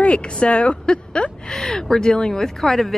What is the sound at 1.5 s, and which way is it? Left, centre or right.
Speech, centre.